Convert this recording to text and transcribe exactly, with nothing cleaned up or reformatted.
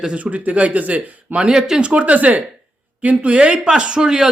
ছুটির থেকে আইতেছে, মানি এক্সচেঞ্জ করতেছে, কিন্তু এই পাঁচশো রিয়াল।